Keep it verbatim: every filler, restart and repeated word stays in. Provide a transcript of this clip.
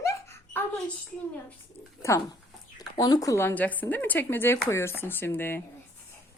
Ama işlemiyorum şimdi. Tamam. Onu kullanacaksın, değil mi? Çekmeceye koyuyorsun şimdi. Evet.